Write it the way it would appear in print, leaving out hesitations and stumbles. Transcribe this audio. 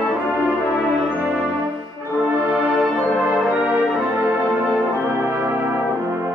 (no speech)